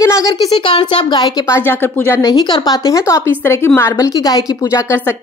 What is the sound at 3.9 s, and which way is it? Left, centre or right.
Speech, left.